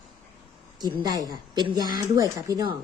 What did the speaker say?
กินได้ค่ะ เป็นยาด้วยค่ะพี่น้อง